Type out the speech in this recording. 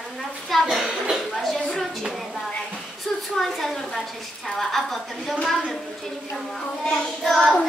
Nad stawem mówiła, że wróci niebawem. Wschód słońca zobaczyć chciała, a potem do mamy wrócić miała. Do